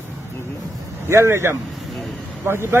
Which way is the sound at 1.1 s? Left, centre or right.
Right.